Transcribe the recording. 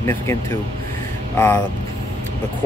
Significant to the